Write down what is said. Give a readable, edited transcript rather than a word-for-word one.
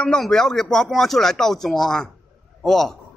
拢不要去搬搬出来斗转啊，有无？